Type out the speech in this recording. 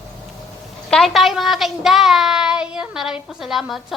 Kain tayo, mga kainday! Marami po salamat sa